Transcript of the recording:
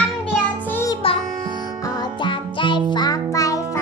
ำเดียวที่บอก ออกจากใจฝากไป